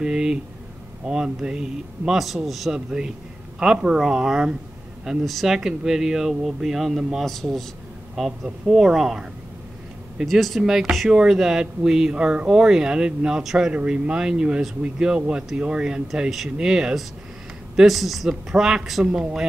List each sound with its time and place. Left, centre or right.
0.0 s speech: centre
2.7 s speech: centre
5.2 s speech: centre
10.2 s speech: centre